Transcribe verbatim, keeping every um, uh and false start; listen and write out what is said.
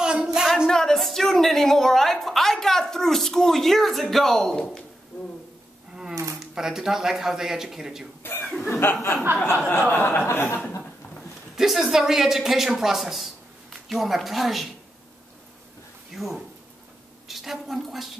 Last I'm not a student anymore. I, I got through school years ago. Mm, but I did not like how they educated you. This is the re-education process. You are my prodigy. You just have one question.